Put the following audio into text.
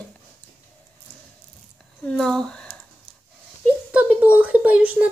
No. I to by było chyba już na